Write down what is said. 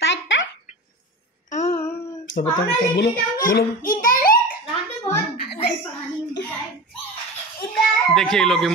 पता। तो बताओ बताओ, बोलो बोलो। इधर। देखिए लोग।